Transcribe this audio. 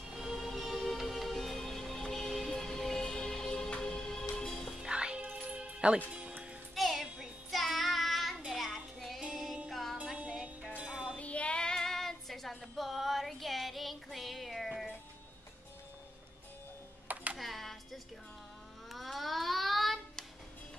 Ellie. Ellie. Every time that I click on my clicker, all the answers on the board are getting clear. Past is gone.